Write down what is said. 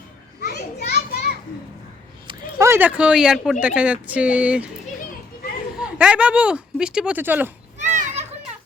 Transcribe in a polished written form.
ওই দেখো এয়ারপোর্ট দেখা যাচ্ছে। এই বাবু, বৃষ্টি পড়ছে, চলো।